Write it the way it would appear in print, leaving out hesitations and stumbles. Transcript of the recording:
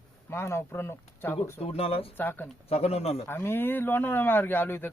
माझं नाव प्रणव. तू कुठून आलास? चाकण. चाकणवरून आलास. आम्ही लोणावळा मार्गे आलो इथं.